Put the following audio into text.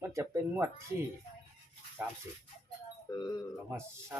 มันจะเป็นงวดที่ 30 ประมาณ